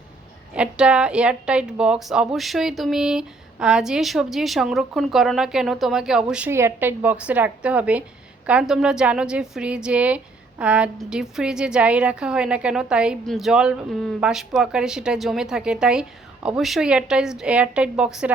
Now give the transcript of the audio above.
একটা airtight box. অবশ্যই তুমি যে সবজি সংরক্ষণ করো না কেন, তোমাকে অবশ্যই এয়ারটাইট বক্সে রাখতে হবে, কারণ তোমরা জানো যে ফ্রিজে, ডিপ ফ্রিজে যাই রাখা হয় না কেন, তাই জল বাষ্প আকারে সেটা জমে থাকে। তাই অবশ্যই এয়ারটাইট বক্সে।